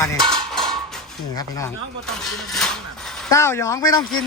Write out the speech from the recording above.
นี่ นี่ครับพี่น้อง เต้ายองไม่ต้องกิน